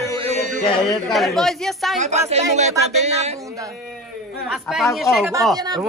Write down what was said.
Depois ia saindo com as perninhas batendo na bunda. As perninhas chegam a bater na bunda.